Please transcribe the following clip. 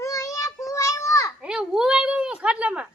અહીંયા ફુવાયો. અહીંયા હું આવ્યો હું ખાટલામાં.